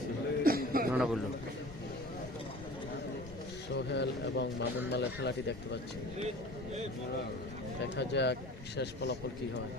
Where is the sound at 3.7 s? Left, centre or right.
Left.